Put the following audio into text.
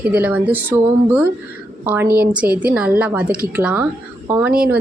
இதில் வந்து சோம்பு, ஆனியன் சேர்த்து நல்லா வதக்கிக்கலாம். ஆனியன்.